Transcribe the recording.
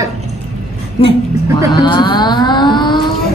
Wow.